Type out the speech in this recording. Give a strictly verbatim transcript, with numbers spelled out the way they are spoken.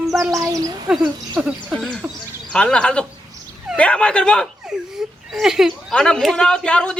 Number લાવીને. હાલ ના હાલ તો બે માં ઘરમાં અને હું ના આવું ત્યાર સુધી.